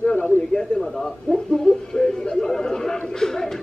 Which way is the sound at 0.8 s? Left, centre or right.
Centre.